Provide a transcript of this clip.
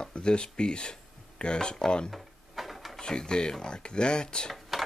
This piece goes on to there like that.